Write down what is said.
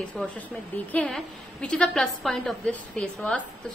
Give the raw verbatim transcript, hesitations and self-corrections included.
Face washes में देखे हैं, which is a plus point of this face wash. तो।